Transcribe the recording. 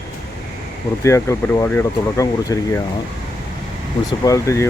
വൃത്തിയാക്കൽ പരിപാടിയുടെ തുടക്കം കുറിച്ചിരിക്കുകയാണ്. മുനിസിപ്പാലിറ്റി.